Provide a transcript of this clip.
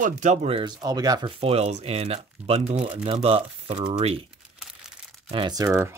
Double rares, all we got for foils in bundle number 3. All right, so we're